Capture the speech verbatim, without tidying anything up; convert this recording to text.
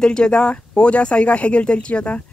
될지어다. 모자 사이가 해결될지어다.